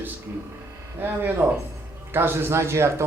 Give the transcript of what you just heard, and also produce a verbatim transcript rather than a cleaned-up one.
Wszystkim. Ja mówię, no, każdy znajdzie, jak to.